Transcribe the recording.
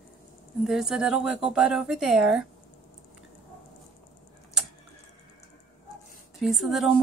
And there's a little Wigglebud over there. Three's a little